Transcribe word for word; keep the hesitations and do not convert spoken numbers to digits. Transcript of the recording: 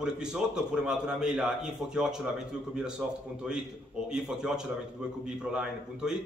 Pure qui sotto, oppure mandate una mail a info chiocciola ventidue q b airsoft punto it o info chiocciola ventidue q b proline punto it.